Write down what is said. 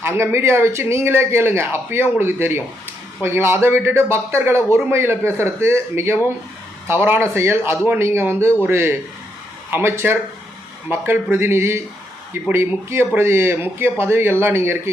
அங்கே மீடியா வச்சு நீங்களே கேளுங்க, அப்பயே உங்களுக்கு தெரியும். ஓகேங்களா? அதை விட்டுட்டு பக்தர்களை ஒருமையில் பேசுகிறது மிகவும் தவறான செயல். அதுவும் நீங்கள் வந்து ஒரு அமைச்சர், மக்கள் பிரதிநிதி, இப்படி முக்கிய பதவிகள்லாம் நீங்கள் இருக்கீங்க.